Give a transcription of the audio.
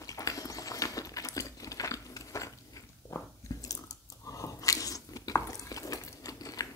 (no speech)